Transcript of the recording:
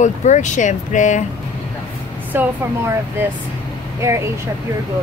Gold Perks, syempre. So, for more of this AirAsia Puregold.